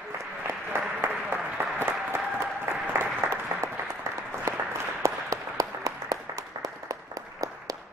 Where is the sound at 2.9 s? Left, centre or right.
Right.